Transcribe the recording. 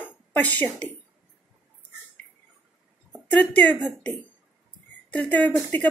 पश्यति। तृतीय विभक्ति, तृतीय विभक्ति का।